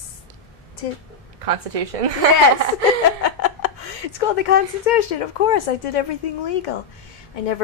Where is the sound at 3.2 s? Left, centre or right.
Left.